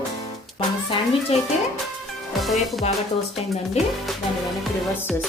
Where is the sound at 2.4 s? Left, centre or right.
Centre.